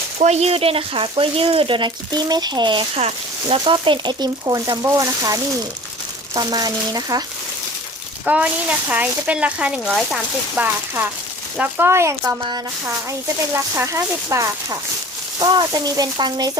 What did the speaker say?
กล้วยยืดด้วยนะคะ กล้วยยืดโดนัทคิตตี้ไม่แท้ค่ะ แล้วก็เป็นไอติมโคนจัมโบ้นะคะ นี่ ประมาณนี้นะคะ ก็นี่นะคะอันนี้จะเป็นราคา 130 บาทค่ะ แล้วก็อย่างต่อมานะคะ อันนี้จะเป็นราคา 50 บาทค่ะ ก็จะมีเป็นปังเนยส